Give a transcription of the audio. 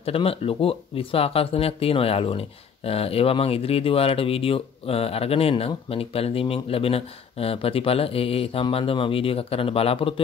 ඇත්තටම ලොකු විශ්ව ආකර්ෂණයක් තියෙනවා යාළුවනේ. ඒවා මං ඉදිරියේදී ඔයාලට වීඩියෝ අරගෙන එන්නම්. මැණික් පැළඳීමෙන් ලැබෙන ප්‍රතිඵල ඒ සම්බන්ධව මම වීඩියෝ එකක් කරන්න බලාපොරොත්තු.